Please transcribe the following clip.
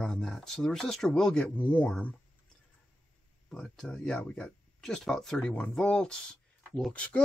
On that. So the resistor will get warm, but yeah, we got just about 31 volts. Looks good.